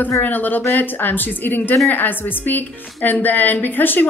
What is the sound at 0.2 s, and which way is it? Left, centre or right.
Speech, left.